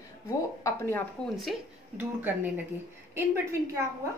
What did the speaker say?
वो अपने आप को उनसे दूर करने लगे। इन बिटवीन क्या हुआ?